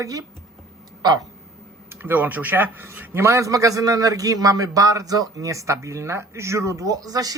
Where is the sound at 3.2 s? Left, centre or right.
Right.